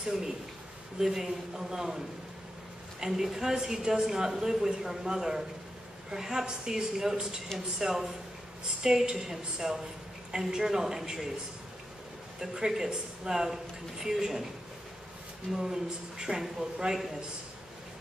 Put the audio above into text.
Sumi, living alone. And because he does not live with her mother, perhaps these notes to himself stay to himself and journal entries. The cricket's loud confusion, moon's tranquil brightness.